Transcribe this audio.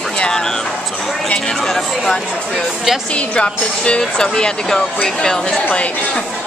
Yeah. Some Daniel's got a bunch of food. Jesse dropped his food, so he had to go refill his plate.